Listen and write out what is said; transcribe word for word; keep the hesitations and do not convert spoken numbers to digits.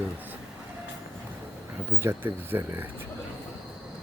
Ha, bu cadde güzel, evet.